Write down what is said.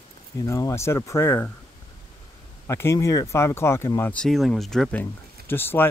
You know, I said a prayer. I came here at 5 o'clock and my ceiling was dripping, just slightly.